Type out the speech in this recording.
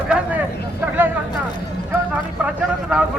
सगळ्या योजना जो आम्ही प्रचारात नाव.